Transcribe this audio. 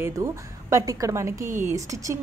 లేదు. బట్ ఇక్కడ మనకి స్టిచ్చింగ్.